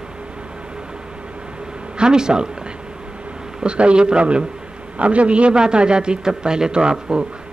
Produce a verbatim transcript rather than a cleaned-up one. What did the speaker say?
हम ही सॉल्व करें उसका ये प्रॉब्लम। अब जब ये बात आ जाती तब पहले तो आपको।